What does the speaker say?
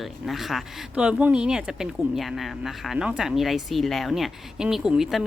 นะคะ ตัวพวกนี้เนี่ยจะเป็นกลุ่มยาน้ำนะคะ นอกจากมีไลซีนแล้วเนี่ยยังมีกลุ่มวิตามิน